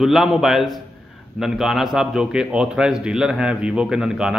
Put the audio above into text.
Abdullah mobiles Nankana साहब जो कि ऑथराइज्ड डीलर हैं वीवो के ननकाना।